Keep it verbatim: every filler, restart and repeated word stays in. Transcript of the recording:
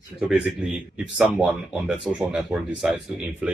So basically, if someone on that social network decides to inflate